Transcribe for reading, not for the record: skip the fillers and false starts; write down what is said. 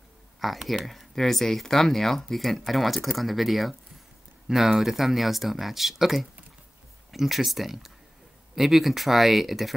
Here. There is a thumbnail. I don't want to click on the video. No, the thumbnails don't match. Okay. Interesting. Maybe we can try a different